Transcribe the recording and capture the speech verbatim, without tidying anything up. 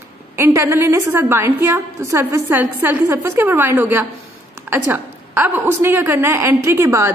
Internally ने इसके साथ बाइंड किया तो surface cell cell की सरफेस के ऊपर बाइंड हो गया। अच्छा, अब उसने क्या करना है, एंट्री के बाद।